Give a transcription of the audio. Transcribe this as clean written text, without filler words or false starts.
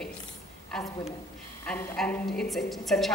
As women. And it's a challenge.